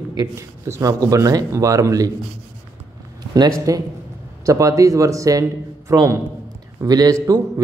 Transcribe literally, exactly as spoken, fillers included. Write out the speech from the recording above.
It. तो इसमें आपको भरना है वार्मली। नेक्स्ट है, chapatis were sent from village to.